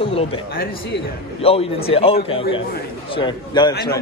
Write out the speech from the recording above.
A little bit. I didn't see it yet. Oh, you didn't see it? Oh, okay. Sure. No, that's right.